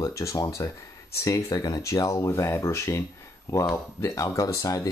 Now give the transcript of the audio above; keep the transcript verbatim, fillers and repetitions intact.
That just want to see if they're going to gel with airbrushing. Well, I've got to say this.